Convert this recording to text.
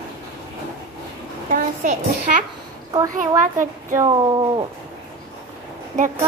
ตอนเสร็จนะคะ ก็ให้วาดกระจก แล้วก็